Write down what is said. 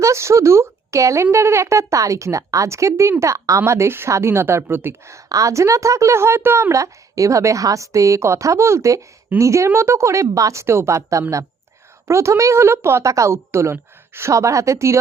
August শুধু ক্যালেন্ডারের একটা তারিখ না, আজকের দিনটা আমাদের স্বাধীনতার প্রতীক। আজ না থাকলে হয়তো আমরা এভাবে হাসতে, কথা বলতে, নিজের মতো করে বাঁচতেও পারতাম না। প্রথমেই হলো পতাকা উত্তোলন। সবার হাতে।